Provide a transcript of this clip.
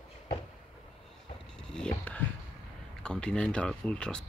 Yep. Continental Ultra.